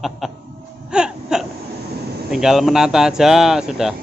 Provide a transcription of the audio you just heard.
Tinggal menata aja sudah.